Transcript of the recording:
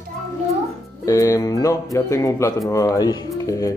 No, ya tengo un plátano ahí que